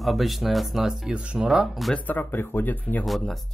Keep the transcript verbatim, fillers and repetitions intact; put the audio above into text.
Обычная снасть из шнура быстро приходит в негодность.